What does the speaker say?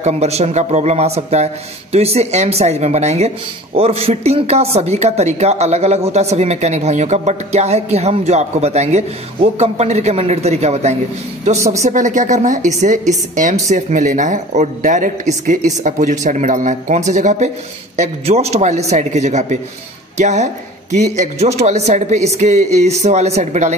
Combustion का problem आ सकता है। तो इसे एम साइज में बनाएंगे। और फिटिंग का सभी का तरीका अलग अलग होता है सभी मैकेनिक भाइयों का, बट क्या है कि हम जो आपको बताएंगे वो कंपनी रिकमेंडेड तरीका बताएंगे। तो सबसे पहले क्या करना है, इसे इस एम शेप में लेना है और डायरेक्ट इसके इस अपोजिट साइड में डालना है। कौन से जगह पे, एग्जॉस्ट वाले साइड के जगह पे। क्या है कि एग्जॉस्ट वाले साइड पे, इसके इस वाले साइड पे डालेंगे।